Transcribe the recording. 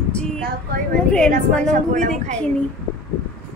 ମୋ ଫ୍ରେଣ୍ଡସ୍ ମାନଙ୍କୁ ବି ଦେଖିନି।